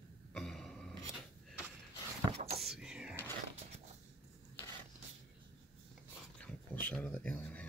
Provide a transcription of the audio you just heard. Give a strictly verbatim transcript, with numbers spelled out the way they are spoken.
Uh, let's see here. Kind of cool shot of the alien hand.